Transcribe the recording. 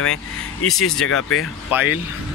इस जगह पे पाइल।